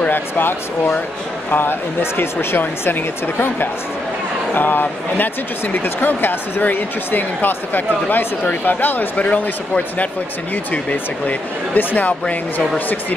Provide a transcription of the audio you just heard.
Xbox, or in this case we're showing sending it to the Chromecast. And that's interesting because Chromecast is a very interesting and cost-effective device at $35, but it only supports Netflix and YouTube basically. This now brings over 60